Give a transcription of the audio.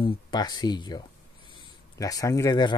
Un pasillo. La sangre derramada.